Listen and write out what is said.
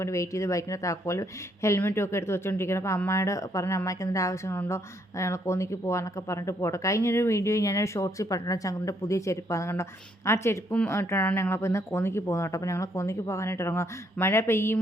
വേണ്ടി വെയിറ്റ് ചെയ്ത് ബൈക്കിന്റെ താക്കോൽ ഹെൽമെറ്റും ഒക്കെ എടുത്ത് വെച്ചുകൊണ്ടിരിക്കുകയാണ്. അപ്പോൾ അമ്മയോട് പറഞ്ഞ അമ്മയ്ക്ക് എന്തെങ്കിലും ആവശ്യങ്ങളുണ്ടോ, ഞങ്ങൾ കോന്നിക്ക് പോകാമെന്നൊക്കെ പറഞ്ഞിട്ട് പോകട്ടെ. കഴിഞ്ഞൊരു വീഡിയോ ഞാൻ ഷോർട്സിൽ പറഞ്ഞിട്ടുണ്ട് ശങ്കുവിന്റെ പുതിയ ചെരുപ്പാണ് കണ്ടോ. ആ ചെരുപ്പും ഇട്ടാണ് ഞങ്ങളപ്പോൾ ഇന്ന് കോന്നിക്ക് പോകുന്നത് കേട്ടോ. അപ്പോൾ ഞങ്ങൾ കോന്നിക്ക് പോകാനായിട്ട് ഇറങ്ങുക. മഴ പെയ്യും.